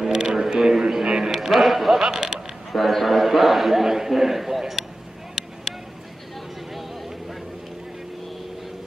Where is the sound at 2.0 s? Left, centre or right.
Right.